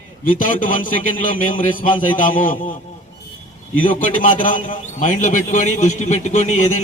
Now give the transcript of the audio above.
Without 1 second లో మేము response అవుతాము. ఇది ఒక్కటి మాత్రం మైండ్ లో పెట్టుకొని, దృష్టి పెట్టుకొని ఏదైనా.